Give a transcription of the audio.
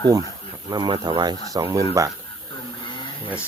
ภูมินำมาถวาย20,000 บาท